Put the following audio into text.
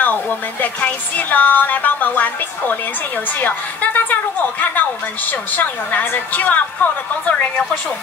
我们的开戏喽，来帮我们玩宾果连线游戏哦。那大家如果看到我们手上有拿着 QR code 的工作人员，或是我们。